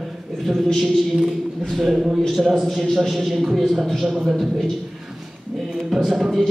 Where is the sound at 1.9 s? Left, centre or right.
Centre.